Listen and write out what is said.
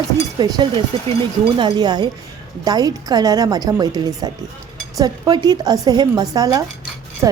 ही special recipe मी घेऊन आली आहे डाईट करणाऱ्या माझ्या मैत्रिणीसाठी. चटपटीत असे हे मसाला.